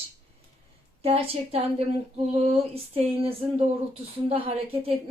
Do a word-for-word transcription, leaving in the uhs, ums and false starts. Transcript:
Gerçekten de mutluluğu isteğinizin doğrultusunda hareket etmek.